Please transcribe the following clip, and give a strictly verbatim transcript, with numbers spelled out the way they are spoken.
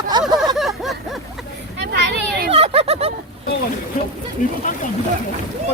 발이 이래.